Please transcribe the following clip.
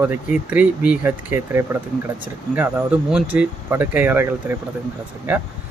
இப்போதைக்கு 3 BHK திரைப்படத்துக்கும் கிடச்சிருக்குங்க. அதாவது 3 படுக்கை அறைகள் திரைப்படத்துக்கும் கிடச்சிருக்குங்க.